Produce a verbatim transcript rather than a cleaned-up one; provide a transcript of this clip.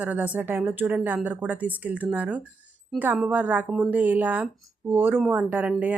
దసరా టైంలో. చూడండి, అందరు కూడా తీసుకెళ్తున్నారు. ఇంకా అమ్మవారు రాకముందే ఇలా ఓరుము అంటారండి.